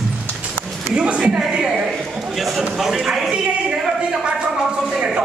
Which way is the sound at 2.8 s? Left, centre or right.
Centre.